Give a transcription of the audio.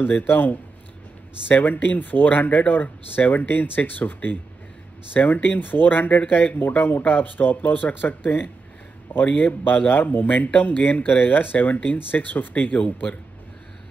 देता हूँ 17,400 और 17,650। 17,400 का एक मोटा मोटा आप स्टॉप लॉस रख सकते हैं और ये बाज़ार मोमेंटम गेन करेगा 17,650 के ऊपर।